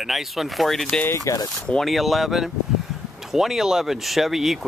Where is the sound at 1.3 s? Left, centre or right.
Left.